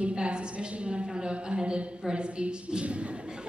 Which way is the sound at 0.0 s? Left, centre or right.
Right.